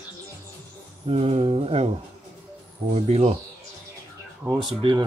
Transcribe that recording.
Evo, ovo su bile.